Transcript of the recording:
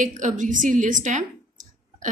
एक ब्रीफ सी लिस्ट है।